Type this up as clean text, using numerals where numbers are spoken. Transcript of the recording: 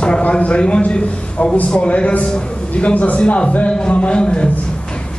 Trabalhos aí onde alguns colegas, digamos assim, navegam na maionese.